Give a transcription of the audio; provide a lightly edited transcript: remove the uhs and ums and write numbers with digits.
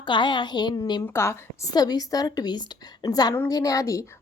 काय आहे नेमका सविस्तर ट्विस्ट जाणून घेण्याआधी.